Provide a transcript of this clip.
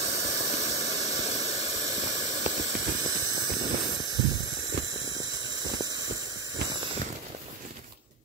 (no speech)